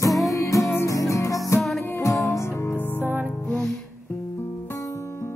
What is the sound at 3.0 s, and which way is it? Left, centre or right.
Music, right.